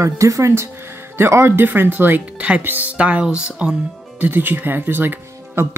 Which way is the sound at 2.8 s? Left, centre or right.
Right.